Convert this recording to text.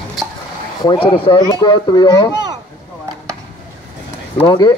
Point to the server, score 3-all. Long it.